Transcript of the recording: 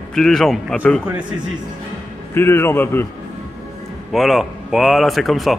Plie les jambes un peu. Vous connaissez Ziz. Plie les jambes un peu. Voilà, voilà, c'est comme ça.